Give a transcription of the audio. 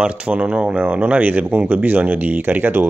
Smartphone non avete comunque bisogno di caricatori.